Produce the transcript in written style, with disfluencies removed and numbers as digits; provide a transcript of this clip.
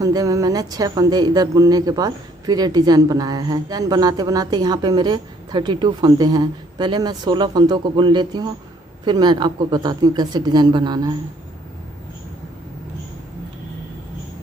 फंदे में मैंने 6 फंदे इधर बुनने के बाद फिर ये डिज़ाइन बनाया है। डिज़ाइन बनाते बनाते यहाँ पे मेरे 32 फंदे हैं। पहले मैं 16 फंदों को बुन लेती हूँ, फिर मैं आपको बताती हूँ कैसे डिज़ाइन बनाना है।